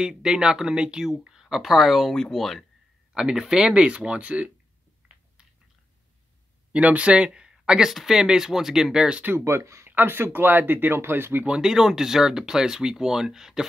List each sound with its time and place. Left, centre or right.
0.0 s speech: centre
3.2 s speech: centre
5.0 s a sound: right
6.7 s speech: right
7.9 s speech: centre
9.4 s speech: right
9.8 s speech: right
11.6 s speech: centre